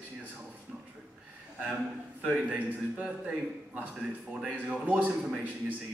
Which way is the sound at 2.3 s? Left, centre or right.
Right.